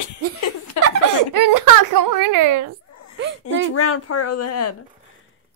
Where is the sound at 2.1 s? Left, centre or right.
Right.